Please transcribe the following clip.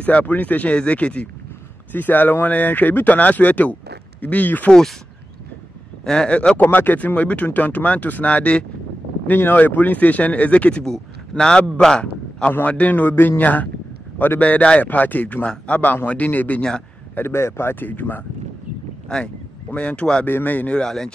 Sɛ polling station executive sisi ala wɔn yɛn hwɛ, ebi tɔn aso ɛtɛw, ebi yi fos ɛkɔ market mu, ebi tontɔn tomatoes na ade ne nyinaa ɔyɛ polling station executive o. Na aba ahoɔden na obenya ɔde bɛyɛ de ayɛ party adwuma, aba ahoɔden na ebenya ɛde bɛyɛ party adwuma. Ayi wɔn yɛn to abɛn mɛ yɛn ewura alɛ.